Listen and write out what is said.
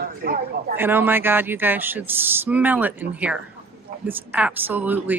And oh my God, you guys should smell it in here. It's absolutely